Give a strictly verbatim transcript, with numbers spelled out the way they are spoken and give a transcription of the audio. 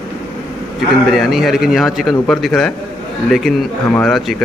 Chicken biryani है, लेकिन यहाँ चिकन ऊपर दिख रहा है, लेकिन हमारा चिकन।